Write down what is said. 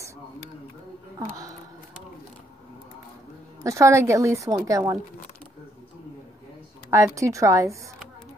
Oh. Let's try to get at least get one. I have 2 tries.